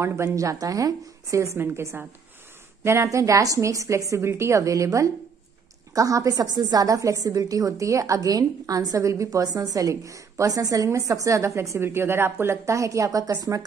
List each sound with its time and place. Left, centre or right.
0.0 s a woman's voice: right